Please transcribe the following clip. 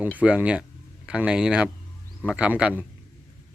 รงเฟืองเนี่ยข้างในนี้นะครับ มาค้ำกัน